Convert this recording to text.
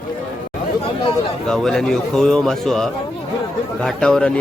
गाववाल्यांनी ह्यो खवळो मासो हा घाटावर आणि.